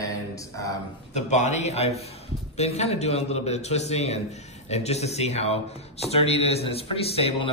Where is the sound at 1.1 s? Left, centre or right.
Left.